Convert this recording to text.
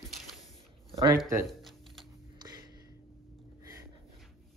Alright then.